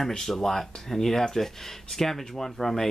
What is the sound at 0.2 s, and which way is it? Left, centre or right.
Speech, centre.